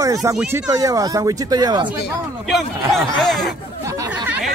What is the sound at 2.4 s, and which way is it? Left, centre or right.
Speech, centre.